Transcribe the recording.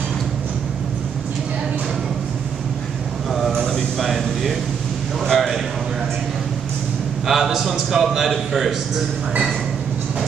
Let me find it here. All right. This one's called Night of Firsts.